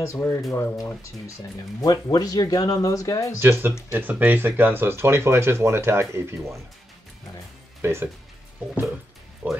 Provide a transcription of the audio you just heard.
Where do I want to send him? What is your gun on those guys? It's a basic gun, so it's 24 inches, 1 attack, AP1. Okay. Basic bolter or